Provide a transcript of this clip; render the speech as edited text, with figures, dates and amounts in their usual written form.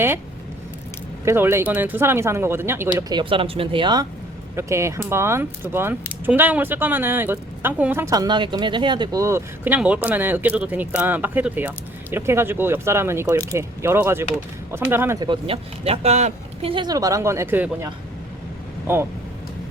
그래서 원래 이거는 두 사람이 사는 거거든요. 이거 이렇게 옆 사람 주면 돼요. 이렇게 한 번, 두 번. 종자용으로 쓸 거면은 이거 땅콩 상처 안 나게끔 해야 되고, 그냥 먹을 거면은 으깨줘도 되니까 막 해도 돼요. 이렇게 해가지고 옆 사람은 이거 이렇게 열어가지고 선별하면 되거든요. 근데 아까 핀셋으로 말한 건 그 뭐냐,